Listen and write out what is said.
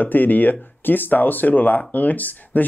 Bateria que está o celular antes da